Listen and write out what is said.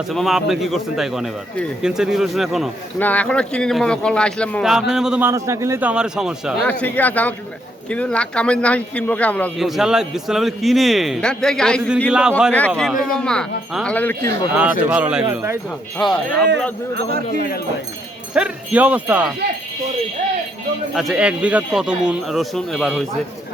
আচ্ছা মামা, আপনি কি করছেন তাই কোন এবার? কি? কিনছেন কি রসুন এখনো? না, এখনো কিনিনি মামা, কলা আসলাম মামা। তা আপনার মতো মানুষ না কিনলে তো আমার সমস্যা। না, ঠিক আছে, আমার কিন্তু লাখ কামাই না হয় কিনবো কে আমরা? ইনশাল্লাহ বিসমিল্লাহ বলে কিনে। না, দেখি আইসি। প্রতিদিন কি লাভ হয় রে বাবা? কিনবো মামা। হ্যাঁ? আল্লাহ দিলে কিনবো। আচ্ছা, ভালো লাগলো। হ্যাঁ। কি অবস্থা? আচ্ছা, এক বিঘাত কত মন রসুন এবার হয়েছে?